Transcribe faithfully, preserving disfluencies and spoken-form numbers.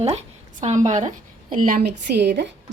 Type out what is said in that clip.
സാമ്പാർ എല്ലാം മിക്സ് ചെയ്ത്.